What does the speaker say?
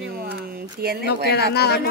Tiene no queda nada.